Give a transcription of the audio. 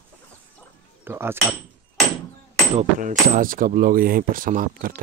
तो फ्रेंड्स आज का ब्लॉग यहीं पर समाप्त करते हैं।